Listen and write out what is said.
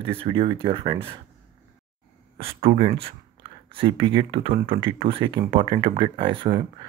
This video with your friends. Students, Sipget 2022 से एक important update आया है।